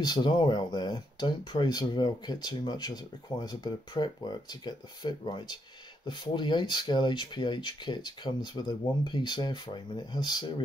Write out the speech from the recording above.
That are out there don't praise the Revell kit too much, as it requires a bit of prep work to get the fit right. The 48 scale HPH kit comes with a one-piece airframe and it has serial